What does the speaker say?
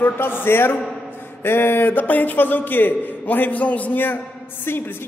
Tá zero. Dá pra gente fazer o quê? Uma revisãozinha simples.